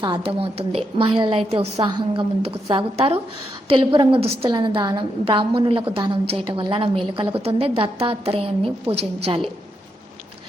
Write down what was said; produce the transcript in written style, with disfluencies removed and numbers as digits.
సాధ్యమవుతుంది. మహిళలైతే ఉత్సాహంగా ముందుకు సాగుతారు. తెలుపు రంగు దుస్తులను దానం బ్రాహ్మణులకు దానం చేయటం వలన మేలు కలుగుతుంది. దత్తాత్రేయుని పూజించాలి.